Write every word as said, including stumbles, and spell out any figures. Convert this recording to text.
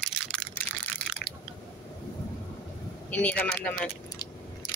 Ini teman-teman.